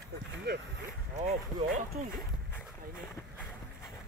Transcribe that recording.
존나 약한데? 아, 뭐야? 딱 좋은데? 아니네.